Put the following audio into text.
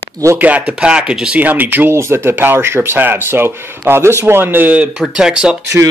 Look at the package to see how many joules that the PowerStrips have. So this one protects up to